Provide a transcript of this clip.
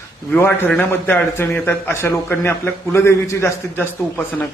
विवाह ठरण्यामध्ये अडचणी येतात, अशा लोकांनी आपल्या कुलदेवीची जास्तीत जास्त उपासना.